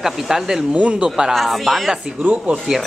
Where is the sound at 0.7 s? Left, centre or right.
Right.